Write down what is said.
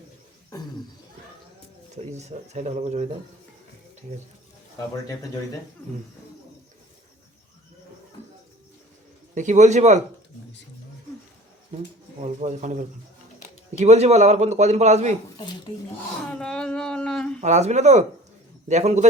তো এই সাইডে ভালো করে জড়িয়ে দাও, ঠিক আছে। কাপড়ের টেপটা জড়িয়ে দে। কি বলছি বল? অল্প আছে, পানি বের কর। কি বলছি বল, আবার কদিন পর আসবি? আর আসবি না তো? দিয়ে এখন কোথায়?